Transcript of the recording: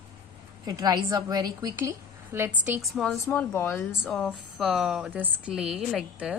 It dries up very quickly. Let's take small, small balls of this clay like this.